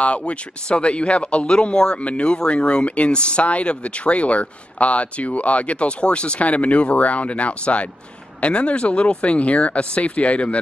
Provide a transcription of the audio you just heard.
which so that you have a little more maneuvering room inside of the trailer to get those horses kind of maneuver around and outside. And then there's a little thing here, a safety item that